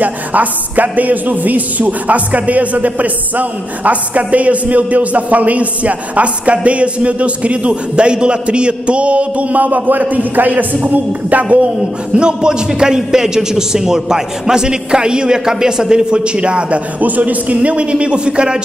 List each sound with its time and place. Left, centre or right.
0.0 s speech: right
12.2 s a man's voice: right
17.0 s a man's voice: right